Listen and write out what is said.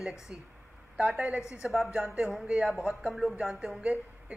Alexei. Tata Alexei सब आप जानते होंगे या बहुत कम लोग जानते होंगे।